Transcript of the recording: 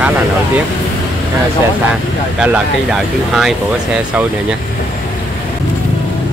Khá là nổi tiếng. Xe xa đây là cái đời thứ hai của xe xôi này nha.